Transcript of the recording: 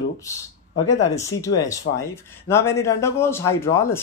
Groups, okay, that is C2H5. Now when it undergoes hydrolysis,